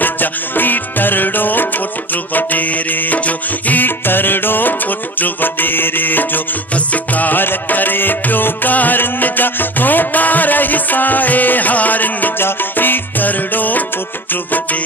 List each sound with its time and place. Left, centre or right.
0.0 s music: left